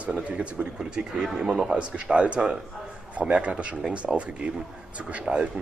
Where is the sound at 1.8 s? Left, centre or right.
Right.